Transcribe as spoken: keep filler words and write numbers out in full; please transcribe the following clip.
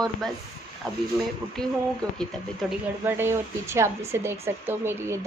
और बस अभी मैं उठी हूँ क्योंकि तबीयत थोड़ी गड़बड़ है। और पीछे आप जैसे देख सकते हो मेरी ये।